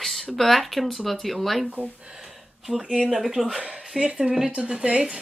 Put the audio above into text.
Bewerken, zodat die online komt. Voor één heb ik nog 40 minuten de tijd.